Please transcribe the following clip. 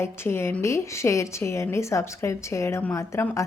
Like చేయండి, share చేయండి, subscribe చేయడం మాత్రం.